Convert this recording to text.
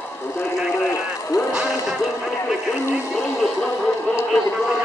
We kijken naar de.